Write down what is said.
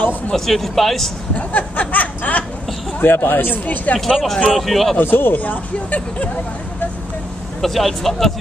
Dass sie euch nicht beißen. Wer beißt? Die Klapperstörche hier. Ach so. Dass sie